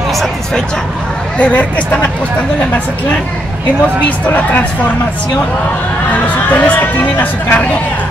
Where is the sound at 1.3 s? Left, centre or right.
Left.